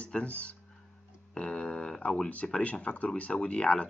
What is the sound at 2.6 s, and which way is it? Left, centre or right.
Speech, left.